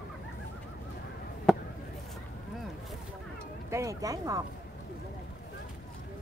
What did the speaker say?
Cây này trái ngọt.